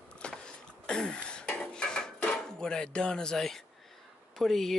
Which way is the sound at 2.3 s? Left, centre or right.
Centre.